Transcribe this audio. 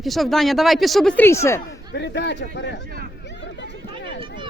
Пішов, Даня, давай, пішов швидше. Передача вперед.